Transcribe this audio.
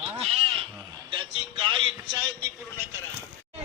त्याची काय इच्छा आहे ती पूर्ण करा.